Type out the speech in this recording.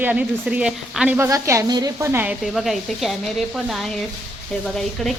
आणि दुसरी आहे. आणि बघा, कॅमेरे पण आहेत. हे बघा, इथे कॅमेरे पण आहेत. हे बघा इकडे.